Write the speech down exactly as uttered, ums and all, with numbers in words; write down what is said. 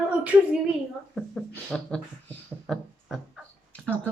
Öküz gibi yiyor.